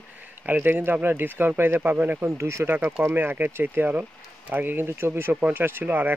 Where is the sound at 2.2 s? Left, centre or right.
Right.